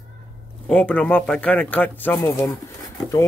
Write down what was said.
Open them up. I kind of cut some of them to